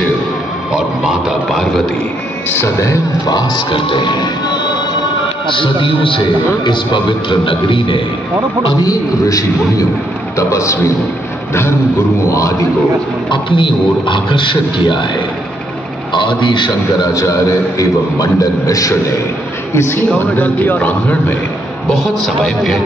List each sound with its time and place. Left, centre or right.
0.7 s speech: centre
2.5 s a man's voice: left
3.3 s speech: left
5.6 s a man's voice: left
8.8 s a man's voice: left
12.3 s a man's voice: left
13.3 s a man's voice: left
16.1 s a man's voice: left
17.0 s a man's voice: left
20.3 s a man's voice: left
21.9 s a man's voice: centre